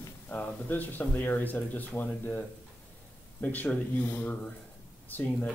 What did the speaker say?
But those are some of the areas that I just wanted to make sure that you were seeing that.